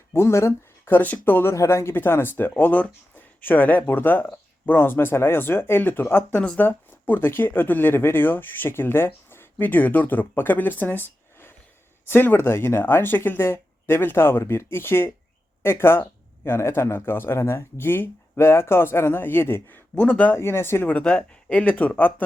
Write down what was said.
Bunların karışık da olur, herhangi bir tanesi de olur. Şöyle burada bronz mesela yazıyor. 50 tur attığınızda buradaki ödülleri veriyor. Şu şekilde videoyu durdurup bakabilirsiniz. Silver'da yine aynı şekilde Devil Tower 1, 2, EKA yani Eternal Chaos Arena, G veya Chaos Arena 7. Bunu da yine Silver'da 50 tur attığınızda